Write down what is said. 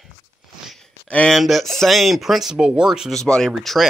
And that same principle works with just about every trap.